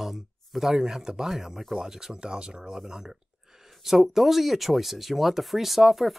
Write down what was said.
Without even having to buy a MicroLogix 1000 or 1100. So those are your choices. You want the free software